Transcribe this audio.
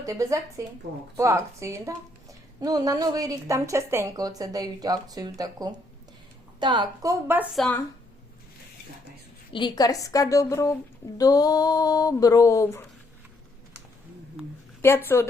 Ти без акції? По акції. По акції, так. Да? Ну, на Новий рік там частенько оце дають акцію таку. Так, ковбаса. Так, дай сос. Лікарська Добров. Мгм. 500.